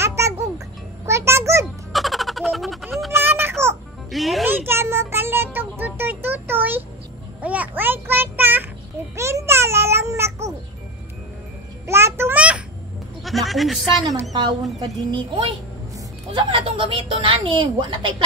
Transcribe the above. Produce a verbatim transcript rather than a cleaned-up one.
Atagog kwarta gud. Pinipinda nako. Dali kay mo palit og tutoy-tutoy. Unya way kwarta. Ipinda lalang nako. Plato ma. Naunsa naman tawon ka dinhi, uy. Unsa man atong gamiton ani? Wa na tay.